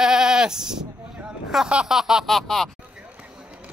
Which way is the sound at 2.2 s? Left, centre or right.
Centre.